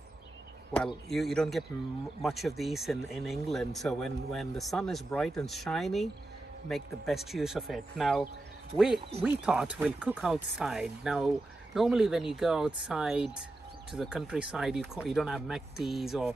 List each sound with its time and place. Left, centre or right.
1.0 s speech: centre